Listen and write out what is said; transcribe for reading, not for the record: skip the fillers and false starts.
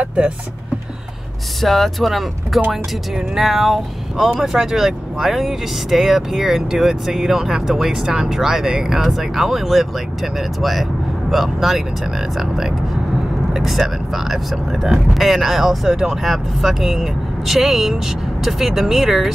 This. So that's what I'm going to do now. All my friends were like, why don't you just stay up here and do it so you don't have to waste time driving? And I was like, I only live like 10 minutes away. Well, not even 10 minutes, I don't think. Like 7, 5, something like that. And I also don't have the fucking change to feed the meters.